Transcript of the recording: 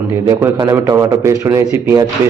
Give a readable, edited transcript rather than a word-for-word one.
দেখো এখানে আমি টমেটো পেস্ট নিয়েছি, পেঁয়াজ পেস্ট।